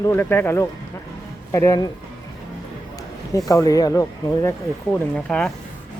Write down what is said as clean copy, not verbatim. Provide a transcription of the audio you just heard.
ลูกเล็กๆอ่ะลูก ไปเดิน ที่เกาหลีอ่ะลูกหนูได้อีกคู่หนึ่งนะคะ